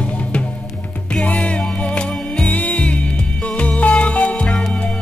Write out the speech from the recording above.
Qué bonito.